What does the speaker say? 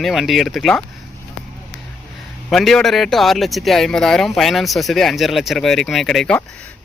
வண்டி எடுத்துக்கலாம். வண்டியோட ரேட்டு 6,50,000. ஃபைனான்ஸ் வசதி 5.5 லட்ச ரூபாய் வரைக்குமே கிடைக்கும்.